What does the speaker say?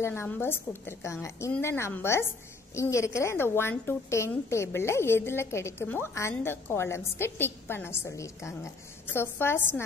Numbers கொடுத்துருக்காங்க. இந்த numbers இங்கே இருக்கிற இந்த 1 to 10 டேபிளில் எதில் கிடைக்குமோ அந்த காலம்ஸ்க்கு டிக் பண்ண சொல்லியிருக்காங்க. So first